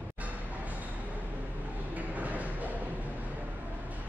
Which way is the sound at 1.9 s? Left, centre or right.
Right.